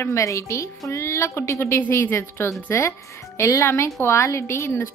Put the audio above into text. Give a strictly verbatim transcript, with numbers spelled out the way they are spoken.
Variety ஃபுல்லாக குட்டி குட்டி சீசட் ஸ்டோன்ஸு எல்லாமே குவாலிட்டி. இந்த.